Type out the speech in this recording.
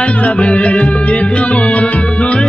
Al saber que tu amor no